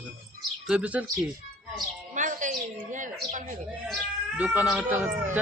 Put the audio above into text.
तू बी चल की. माझं काही हे आहे, दुकान आहे का? दुकानावर.